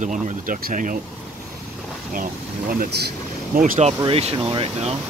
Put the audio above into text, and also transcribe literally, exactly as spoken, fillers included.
The one where the ducks hang out. Well, the one that's most operational right now.